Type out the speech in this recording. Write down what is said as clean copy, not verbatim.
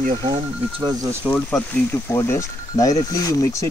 Your home which was stored for 3 to 4 days, directly you mix it.